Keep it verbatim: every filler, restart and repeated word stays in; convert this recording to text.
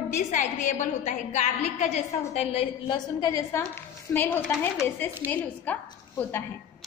Disagreeable होता है, garlic का जैसा होता है, लहसुन का जैसा स्मेल होता है वैसे स्मेल उसका होता है।